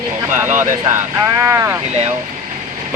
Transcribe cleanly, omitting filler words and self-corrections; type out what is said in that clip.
ผมมารอแต่สาก ที่แล้ว